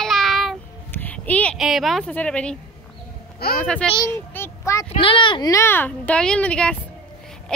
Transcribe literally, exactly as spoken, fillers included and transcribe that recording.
Hola. Y eh, vamos a hacer, vení. Vamos a hacer veinticuatro. No, no, no, todavía no digas.